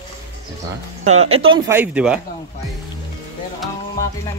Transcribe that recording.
Diba? Ito ang 5, di ba? Ito ang 5. Pero ang makina.